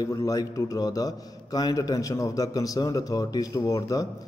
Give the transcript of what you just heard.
Would like to draw the kind attention of the concerned authorities toward the